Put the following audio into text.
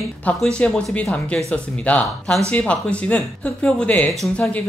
박군 씨의 모습이 담겨 있었습니다. 당시 박군 씨는 흑표부대의 중사계급